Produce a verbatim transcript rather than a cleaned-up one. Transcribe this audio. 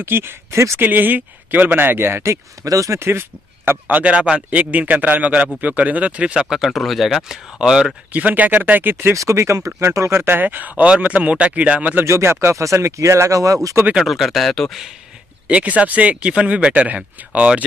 क्योंकि थ्रिप्स के लिए ही केवल बनाया गया है, ठीक। मतलब उसमें थ्रिप्स, अब अगर आप एक दिन के अंतराल में अगर आप उपयोग करेंगे तो थ्रिप्स आपका कंट्रोल हो जाएगा। और किफन क्या करता है कि थ्रिप्स को भी कंट्रोल करता है और मतलब मोटा कीड़ा, मतलब जो भी आपका फसल में कीड़ा लगा हुआ है उसको भी कंट्रोल करता है। तो एक हिसाब से किफन भी बेटर है। और।